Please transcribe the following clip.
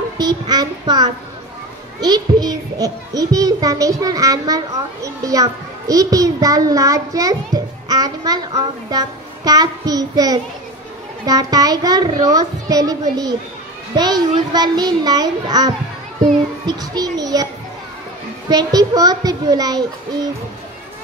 Teeth and paws. It is the national animal of India. It is the largest animal of the cat species. The tiger roars terribly. They usually live up to 16 years. 24th July is.